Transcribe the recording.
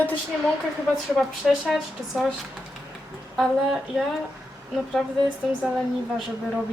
Teoretycznie mąkę chyba trzeba przesiać czy coś, ale ja naprawdę jestem za leniwa, żeby robić.